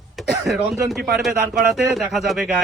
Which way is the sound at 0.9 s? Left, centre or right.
Centre.